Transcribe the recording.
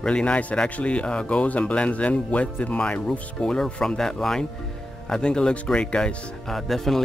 Really nice. It actually goes and blends in with my roof spoiler from that line. I think it looks great, guys. Definitely.